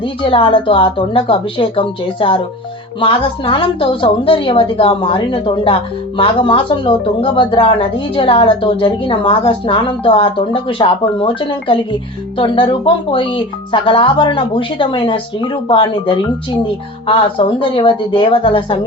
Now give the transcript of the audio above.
జలాలతో ఆ తొండకు అభిషేకం చేశారు. మాఘ స్నానంతో సౌందర్యవతిగా మారిన తొండ మాఘమాసంలో తుంగభద్ర నదీ జలాలతో జరిగిన మాఘ స్నానంతో ఆ తొండకు శాప విమోచనం కలిగి తొండ రూపం పోయి సకలాభరణ భూషితమైన స్త్రీ రూపాన్ని ధరించింది. ఆ సౌందర్యవతి దేవతల.